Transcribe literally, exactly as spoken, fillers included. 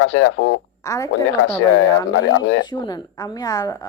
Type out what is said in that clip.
আছে আপু, অনেক আরেকটা কথা আছে ভাইয়া, আমি আপনার আপনি শুনেন, আমি আর।